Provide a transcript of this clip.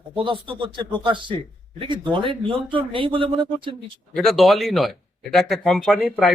অপদস্থ করছে প্রকাশ্যে, এটা কি দলের নিয়ন্ত্রণ নেই বলে মনে করছেন কিছু? এটা দলই নয়, এটা একটা কোম্পানি।